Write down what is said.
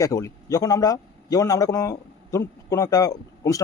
কাকে বলি? যেমন আমরা কোনো, ধরুন কোনো একটা অনুষ্ঠান।